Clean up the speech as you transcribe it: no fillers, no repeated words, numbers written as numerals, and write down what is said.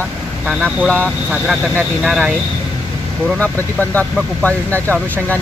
तान्हापोळा साजरा करण्यात येणार आहे. कोरोना प्रतिबंधात्मक उपाययोजनाच्या अनुषंगाने.